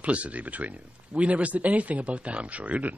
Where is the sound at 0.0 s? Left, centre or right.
Right.